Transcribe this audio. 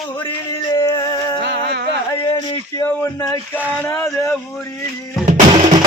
ஊரிலே தாயனிக்க உன்னை காணாத ஊரிலே.